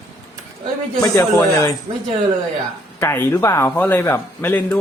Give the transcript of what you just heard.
เอ้ยไม่เจอ ไม่เจอคนเลย ไม่เจอเลยอ่ะ ไก่หรือเปล่าเขาเลยแบบไม่เล่นด้วย